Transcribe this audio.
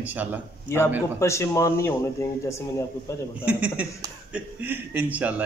इंशाल्लाह। ये आपको पशेमान नहीं होने देंगे, जैसे मैंने आपको पहले बताया। इंशाल्लाह।